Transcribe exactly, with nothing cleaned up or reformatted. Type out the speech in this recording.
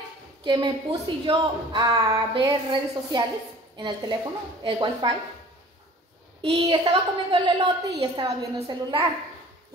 Que me puse yo a ver redes sociales en el teléfono, el wifi. Y estaba comiendo el elote y estaba viendo el celular.